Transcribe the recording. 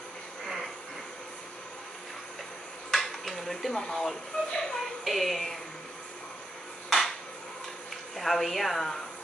En el último haul les había